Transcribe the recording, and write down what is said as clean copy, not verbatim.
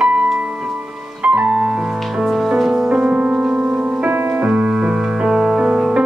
(no speech)